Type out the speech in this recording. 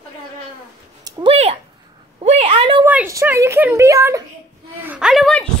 Wait, I know what shirt you can be on. I know what.